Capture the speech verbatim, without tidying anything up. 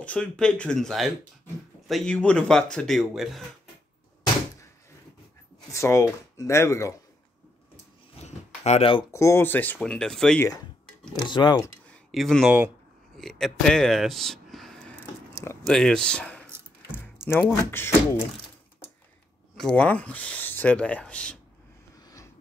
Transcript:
Two pigeons out that you would have had to deal with. So, there we go. And I'll close this window for you as well, even though it appears that there's no actual glass to this.